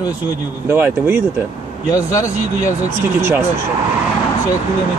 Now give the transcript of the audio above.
Ви сьогодні. Давайте, ви їдете? Я зараз їду, я закінчу. Скільки часу ще? Ще хвилини.